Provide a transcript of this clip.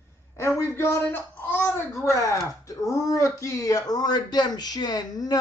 And we've got an autographed rookie redemption.